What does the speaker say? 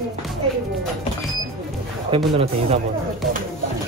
팬분들한테 인사 한번.